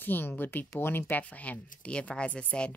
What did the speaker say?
king would be born in Bethlehem, the advisor said.